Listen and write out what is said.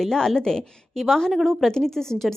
ಇಲ್ಲ. ಅಲ್ಲದೆ ಈ ವಾಹನಗಳು ಪ್ರತಿನಿತ್ಯ ಸಂಚರಿಸುವ.